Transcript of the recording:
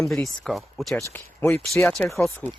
Blisko ucieczki. Mój przyjaciel Hoshut.